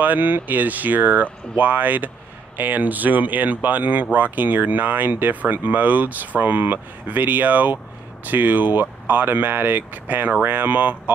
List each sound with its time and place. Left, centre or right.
0.0 s speech: right